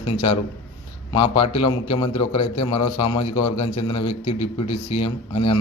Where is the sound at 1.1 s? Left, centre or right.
Centre.